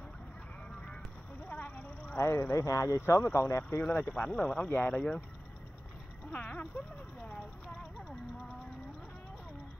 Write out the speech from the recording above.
Đây để Hà về sớm còn đẹp, kêu nó là chụp ảnh rồi mà áo dài rồi chứ. Hà 29 mới về, ra đây phải mùng 2.